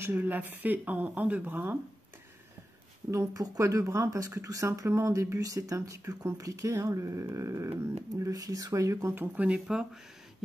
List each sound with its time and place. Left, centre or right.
0.0 s speech: right
3.1 s speech: right
8.2 s speech: right
9.3 s speech: right